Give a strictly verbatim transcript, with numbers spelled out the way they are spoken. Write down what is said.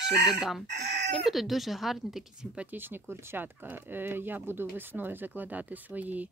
Ще додам. І будуть дуже гарні такі симпатичні курчатка. Я буду весною закладати свої.